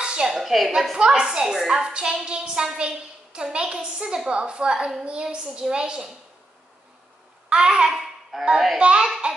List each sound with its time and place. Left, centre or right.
0.0 s a woman's voice: centre
0.9 s a woman's voice: centre
7.4 s a woman's voice: centre
8.0 s babbling: centre
8.7 s a woman's voice: centre